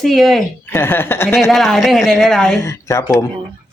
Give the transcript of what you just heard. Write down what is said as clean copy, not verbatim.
ซี่เอ้ย ให้ได้หลายๆเด้อให้ได้หลาย ครับผม